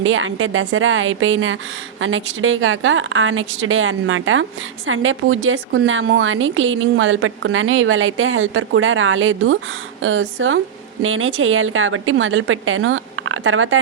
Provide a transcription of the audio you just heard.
అంటే దసరా అయిపోయిన next day కాక ఆ నెక్స్ట్ డే అనమాట. సండే పూజ చేసుకుందాము అని క్లీనింగ్ మొదలు పెట్టుకున్నాను. ఇవాళ అయితే హెల్పర్ కూడా రాలేదు, సో నేనే చేయాలి కాబట్టి మొదలు పెట్టాను. తర్వాత.